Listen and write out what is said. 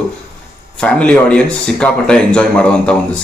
Family audience ಸಿಕ್ಕಾಪಟ್ಟೆ enjoy ಮಾಡುವಂಥ ಒಂದು.